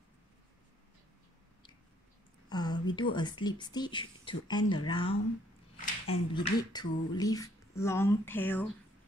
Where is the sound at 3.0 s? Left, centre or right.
Centre.